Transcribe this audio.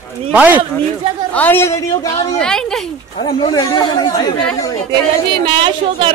भाई आ रही है, रेडी हो क्या आ रही है? नहीं नहीं, अरे हम लोग रेडी हो नहीं चाहिए। तेजा जी नया शो कर।